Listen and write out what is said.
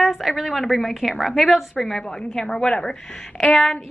I really want to bring my camera. Maybe I'll just bring my vlogging camera, whatever. And